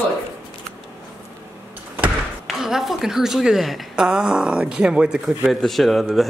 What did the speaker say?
Look. Oh, that fucking hurts. Look at that. I can't wait to clickbait the shit out of this.